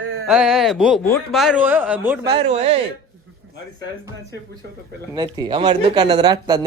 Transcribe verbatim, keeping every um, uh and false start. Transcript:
એ એ બૂ- boot બહાર હોય, boot બહાર હોય. મારી સાઈઝ ના છે, પૂછો તો પેલા. નથી, અમારી દુકાન જ રાખતા જ.